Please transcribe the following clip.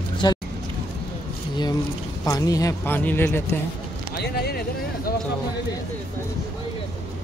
चल, ये पानी है, पानी ले लेते हैं। तो।